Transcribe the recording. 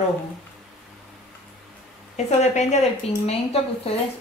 Rojo. Eso depende del pigmento que ustedes